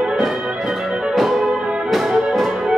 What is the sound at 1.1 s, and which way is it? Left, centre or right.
Music, centre.